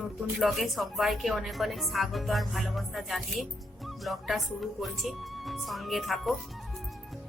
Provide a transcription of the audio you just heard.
নতুন ব্লগে সবাইকে অনেক অনেক স্বাগত আর ভালোবাসা জানিয়ে ব্লগটা শুরু করছি, সঙ্গে থাকো।